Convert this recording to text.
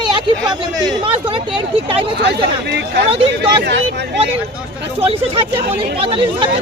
একই প্রবলেম, 3 মাস ধরে ট্রেন ঠিক টাইমে চলছে না। কোনোদিন 10 মিনিট, কোনোদিন 40-এ ছাড়ছে, কোনোদিন 45-এ ছাড়ছে।